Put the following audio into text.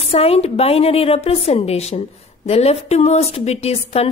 Signed binary representation, the leftmost bit is